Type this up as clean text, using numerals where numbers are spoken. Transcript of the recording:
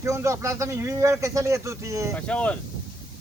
ठेवून झोपला तर मी ही वेळ कशाला येत होती? कशावर?